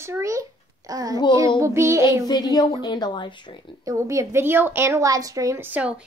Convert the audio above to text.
Will be a video and a live stream. It will be a video and a live stream. So